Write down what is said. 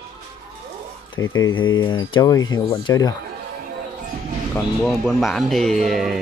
Thì chơi thì vẫn chơi được. Còn mua buôn bán thì.